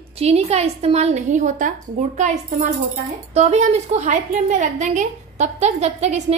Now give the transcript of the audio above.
चीनी का इस्तेमाल नहीं होता, गुड़ का इस्तेमाल होता है। तो अभी हम इसको हाई फ्लेम में रख देंगे तब तक जब तक इसमें।